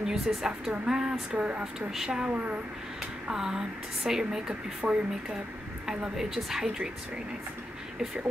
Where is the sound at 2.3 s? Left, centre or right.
Right.